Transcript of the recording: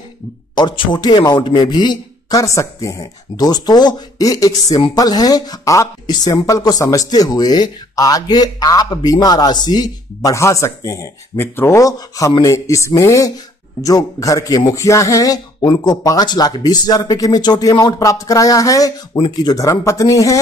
और छोटे अमाउंट में भी कर सकते हैं। दोस्तों, ये एक सिंपल है, आप इस सिंपल को समझते हुए आगे आप बीमा राशि बढ़ा सकते हैं। मित्रों, हमने इसमें जो घर के मुखिया हैं उनको 5,20,000 रुपए के मैच्योरिटी अमाउंट प्राप्त कराया है। उनकी जो धर्मपत्नी है।